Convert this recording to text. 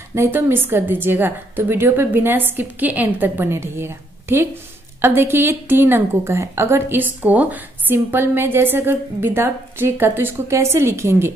नहीं तो मिस कर दीजिएगा। तो वीडियो पे बिना स्किप किए एंड तक बने रहिएगा, ठीक। अब देखिए ये 3 अंकों का है। अगर इसको सिंपल में जैसे अगर विदाउट ट्रिक का तो इसको कैसे लिखेंगे?